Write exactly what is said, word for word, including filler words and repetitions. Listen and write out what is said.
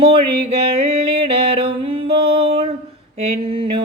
മൊഴികൾ ഇടറുമ്പോൾ എന്നു.